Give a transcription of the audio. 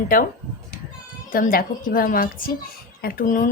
তো আমি দেখো কীভাবে মাখছি, একটু নুন।